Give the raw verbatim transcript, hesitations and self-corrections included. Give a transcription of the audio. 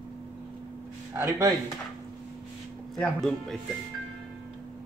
আরিফ ভাই। মাধ্যম ইত্যাদি।